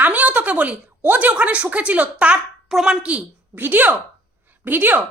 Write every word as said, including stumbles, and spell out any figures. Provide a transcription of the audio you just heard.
আমিও তোকে বলি, ও যে ওখানে সুখে ছিল তার প্রমাণ কি? ভিডিও? ভিডিও।